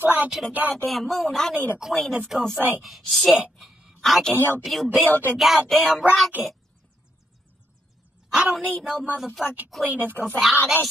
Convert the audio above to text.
Fly to the goddamn moon. I need a queen that's gonna say, shit, I can help you build the goddamn rocket. I don't need no motherfucking queen that's gonna say, ah, that